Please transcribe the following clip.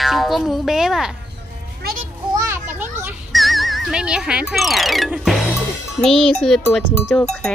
คิวกลัวหมูเบ๊บอะ ไม่ได้กลัวแต่ไม่มีอาหาร ไม่มีอาหารให้อ่ะ นี่คือตัวจิงโจ้แค